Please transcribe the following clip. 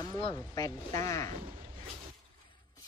ม่วงแฟนต้า